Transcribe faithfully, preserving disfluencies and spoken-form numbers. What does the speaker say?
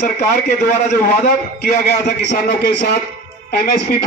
सरकार के द्वारा जो वादा किया गया था किसानों के साथ M S P.